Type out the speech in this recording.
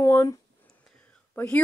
One. But here.